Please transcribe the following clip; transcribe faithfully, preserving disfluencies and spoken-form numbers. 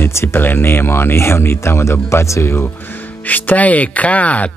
Cipele nema, oni, oni tamo dobacuju. Šta je kat?